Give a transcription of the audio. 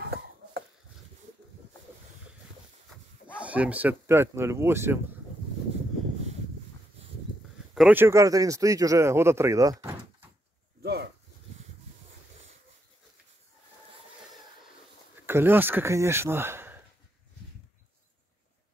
7508. Короче, ви кажете, він стоїть уже года 3, да? Да. Коляска, конечно.